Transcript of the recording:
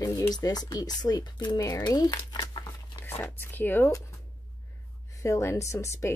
And use this Eat, Sleep, Be Merry, because that's cute. Fill in some space.